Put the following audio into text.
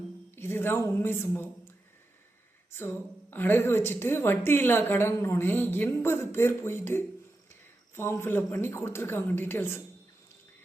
இதுதான் உண்மை சம்பவம். ஸோ அடகு வச்சுட்டு வட்டி இல்லா கடன்னோடனே 80 பேர் போயிட்டு form fill up பண்ணி கொடுத்துருக்காங்க டீட்டெயில்ஸ்.